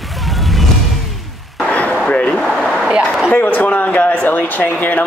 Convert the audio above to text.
Ready? Yeah. Hey, what's going on, guys? Ellie Chang here, and I'm